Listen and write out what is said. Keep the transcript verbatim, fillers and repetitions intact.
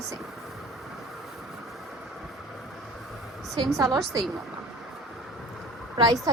Same same salwar, same ওড়না। Price.